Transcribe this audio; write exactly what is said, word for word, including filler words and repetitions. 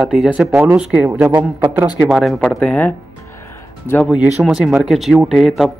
जाती है। जैसे पौलुस के, जब हम पतरस के बारे में पढ़ते हैं, जब यीशु मसीह मर के जी उठे तब।